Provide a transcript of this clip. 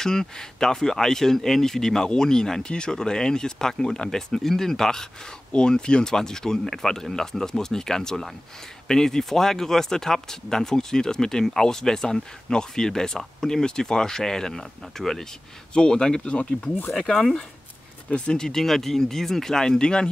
Dafür Eicheln ähnlich wie die Maroni in ein T-Shirt oder ähnliches packen und am besten in den Bach und 24 Stunden etwa drin lassen. Das muss nicht ganz so lang. Wenn ihr sie vorher geröstet habt, dann funktioniert das mit dem Auswässern noch viel besser. Und ihr müsst die vorher schälen natürlich. So, und dann gibt es noch die Bucheckern. Das sind die Dinger, die in diesen kleinen Dingern